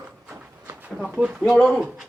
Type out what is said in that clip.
Kabut. Nyolong.